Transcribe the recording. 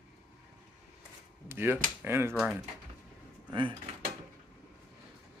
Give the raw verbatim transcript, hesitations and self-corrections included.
Yeah, and it's raining. Man.